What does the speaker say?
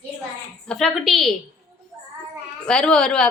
அஃப்ரா குட்டி வருவா வருவா.